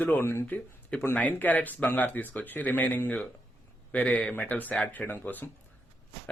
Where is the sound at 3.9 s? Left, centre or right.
Centre.